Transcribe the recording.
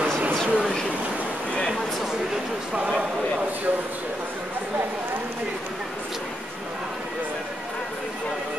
Sezione 5. Come al solito, giusto?